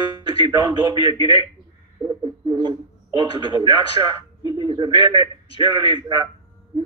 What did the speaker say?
Da on dobije direktnu fakturu od dobavljača i da izabere želi li da.